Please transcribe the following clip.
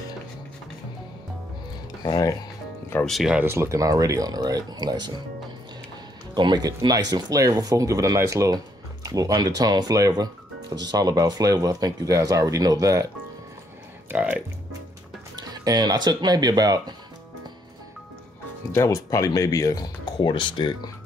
All right, you already see how this looking already on it, right? Nice and gonna make it nice and flavorful. Give it a nice little undertone flavor, because it's all about flavor. I think you guys already know that. All right. And I took maybe about, that was probably maybe a quarter stick.